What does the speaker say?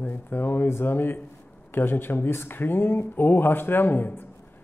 Então, é um exame que a gente chama de screening ou rastreamento.